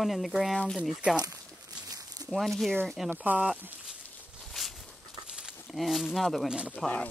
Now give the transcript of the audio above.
One in the ground, and he's got one here in a pot and another one in a pot.